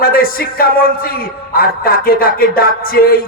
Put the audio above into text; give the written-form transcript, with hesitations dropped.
বাংলাদেশ শিক্ষামন্ত্রী আর কাকে কাকে ডাকছে এই।